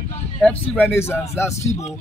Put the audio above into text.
FC Renaissance, that's FIBO.